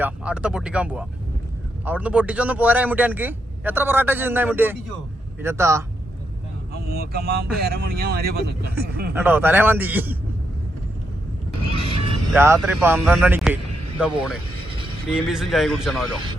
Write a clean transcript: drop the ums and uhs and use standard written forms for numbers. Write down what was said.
അടുത്ത പൊട്ടിക്കാൻ പോവാം. അവിടുന്ന് പൊട്ടിച്ചൊന്ന് പോരാ മുട്ടി. എനിക്ക് എത്ര പൊറാട്ട തിന്നാ മുട്ടി? പിന്നെത്താ? മൂക്കമ്പാമ്പ് അരമണിയാ മാറിയപ്പോ നിക്കണം. കേട്ടോ, തലേമന്തി. രാത്രി 12 മണിക്ക് ഇതാ പോണ്. ഗ്രീൻ പീസും ചായ കുടിച്ചണല്ലോ.